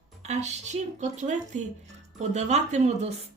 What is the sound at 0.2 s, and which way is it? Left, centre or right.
A woman's voice, right.